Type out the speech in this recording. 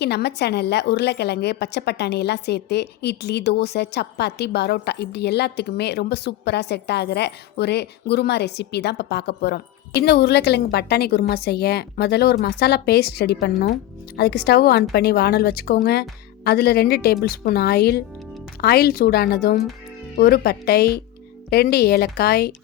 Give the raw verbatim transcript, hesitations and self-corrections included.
நம்ம சேனலில் உருளைக்கிழங்கு, பச்சை பட்டாணி எல்லாம் சேர்த்து இட்லி, தோசை, சப்பாத்தி, பரோட்டா இப்படி எல்லாத்துக்குமே ரொம்ப சூப்பராக செட் ஆகிற ஒரு குருமா ரெசிபி தான் இப்போ பார்க்க போகிறோம். இந்த உருளைக்கிழங்கு பட்டாணி குருமா செய்ய முதல்ல ஒரு மசாலா பேஸ்ட் ரெடி பண்ணணும். அதுக்கு ஸ்டவ் ஆன் பண்ணி வானல் வச்சுக்கோங்க. அதில் ரெண்டு table spoon oil. Oil சூடானதும் ஒரு பட்டை, ரெண்டு ஏலக்காய்.